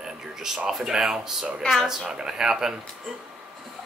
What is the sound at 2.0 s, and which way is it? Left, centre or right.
Speech, right.